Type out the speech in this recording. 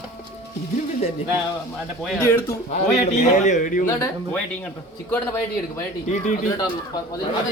പോയ ടീം. പോയ ടീം കേട്ടോ. ചിക്കോട്ടനെ പഴയ ടീ എടുക്കും, പഴയ ടീ.